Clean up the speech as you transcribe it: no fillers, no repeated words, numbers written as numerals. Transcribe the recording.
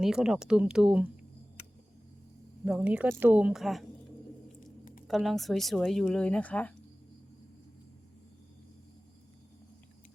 นี้ก็ดอกตูมๆ ดอกนี้ก็ตูมค่ะ กำลังสวยๆอยู่เลยนะคะ